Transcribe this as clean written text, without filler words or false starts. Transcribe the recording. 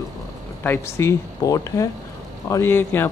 Type सी port है और ये एक यहाँ।